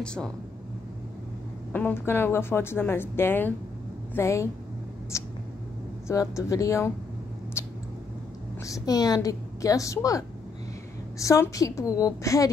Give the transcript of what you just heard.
So I'm gonna refer to them as they throughout the video. And guess what? Some people were petty.